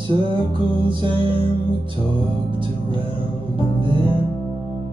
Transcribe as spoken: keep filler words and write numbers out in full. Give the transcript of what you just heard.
Circles and we talked around and then.